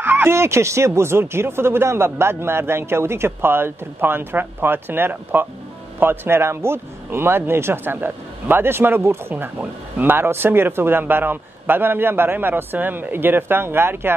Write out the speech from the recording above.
توی کشتی بزرگ گیر افتاده بودم و بعد مرد عنکبوتی که partner م بود اومد نجاتم داد. بعدش منو برد خونمون، مراسم گرفته بودم برام. بعد منم دیدم برای مراسم گرفتن قهر.